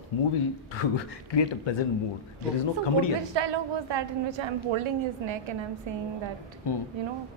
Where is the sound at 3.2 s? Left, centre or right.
Right.